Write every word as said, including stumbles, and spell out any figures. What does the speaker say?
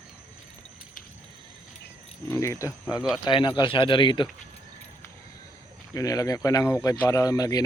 Dito, gagawa tayo ng kalsada rito. Yun, nilagay ko ng hukay para malagay.